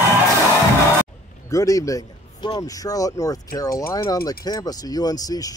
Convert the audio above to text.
Good evening from Charlotte, North Carolina, on the campus of UNC.